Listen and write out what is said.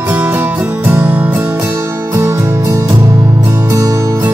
(no speech)